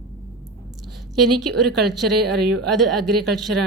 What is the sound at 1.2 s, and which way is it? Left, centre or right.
Speech, right.